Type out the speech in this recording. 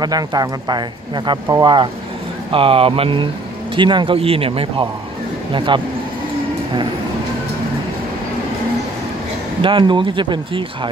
ก็นั่งตามกันไปนะครับ เพราะว่า มันที่นั่งเก้าอี้เนี่ยไม่พอ นะครับ ด้านนู้นก็จะเป็นที่ขาย